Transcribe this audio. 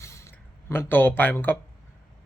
มันโตไปมันก็